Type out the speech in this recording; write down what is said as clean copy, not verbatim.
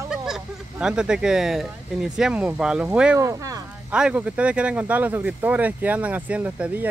Antes de que iniciemos para los juegos, algo que ustedes quieran contar a los suscriptores que andan haciendo este día.